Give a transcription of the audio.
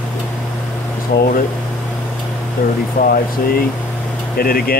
Just hold it. 35C. Hit it again.